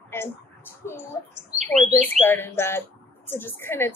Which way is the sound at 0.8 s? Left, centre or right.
Centre.